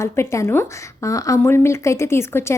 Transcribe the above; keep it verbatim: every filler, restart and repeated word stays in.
పెట్టాను. అమూల్ మిల్క్ అయితే తీసుకొచ్చారు.